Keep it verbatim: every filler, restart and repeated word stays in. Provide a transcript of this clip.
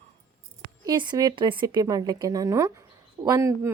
ಈ sweet recipe ಮಾಡಲಿಕ್ಕೆ ನಾನು ಒಂದು.